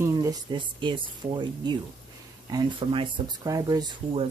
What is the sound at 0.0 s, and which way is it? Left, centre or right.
Speech, centre.